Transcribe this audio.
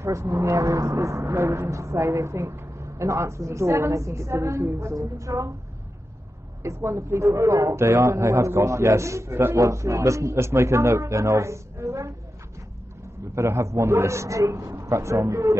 Person in the area is lowered in to say they think they're not answering the door and they think it's a refusal. It's one the police have got. They have got, yes. Well, let's make a note then of. We better have one list, perhaps on.